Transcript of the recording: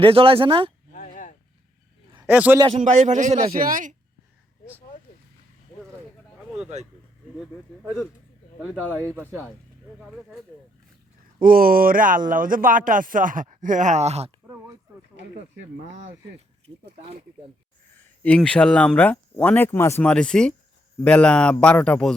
রে জলাইছে না? এ চলে আসেন ভাই, এই পাশে চলে আসেন। তাহলে দাঁড়া, এই পাশে আয়। ওরে আল্লাহ, ও যে বাটাসা। ইনশাল্লাহ আমরা অনেক মাছ মারিছি বেলা 12টা পর্যন্ত।